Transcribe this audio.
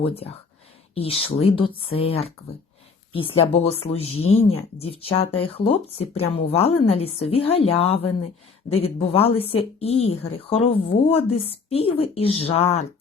Одяг і йшли до церкви. Після богослужіння дівчата і хлопці прямували на лісові галявини, де відбувалися ігри, хороводи, співи і жарти.